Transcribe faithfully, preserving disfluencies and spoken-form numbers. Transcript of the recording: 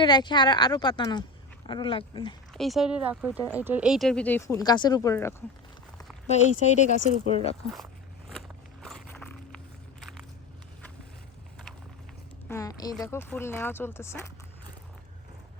রেখে আর আরও পাতা নাও, আরও লাগবে না। এই সাইডে রাখো, এটা এটা এইটার ভিতরে, এই ফুল গাছের উপরে রাখো, বা এই সাইডে গাছের উপরে রাখো। হ্যাঁ, এই দেখো ফুল নেওয়া চলতেছে।